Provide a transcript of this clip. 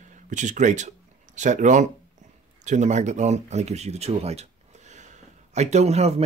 which is great. Set it on, turn the magnet on, and it gives you the tool height. I don't have